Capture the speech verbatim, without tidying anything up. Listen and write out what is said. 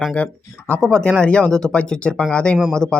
அப்போ பார்த்தீங்கன்னா ரியா வந்து துப்பாக்கி வச்சிருப்பாங்க. அதையுமே மது.